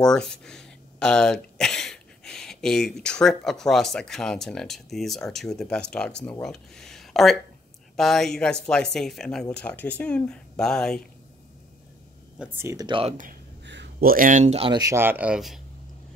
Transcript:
Worth a trip across a continent. These are two of the best dogs in the world. All right. Bye. You guys fly safe, and I will talk to you soon. Bye. Let's see the dog. We'll end on a shot of